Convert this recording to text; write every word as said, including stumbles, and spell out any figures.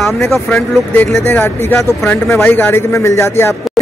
सामने का front look देख लेते हैं गाड़ी का। तो फ्रंट में भाई गाड़ी में मिल जाती है आपको।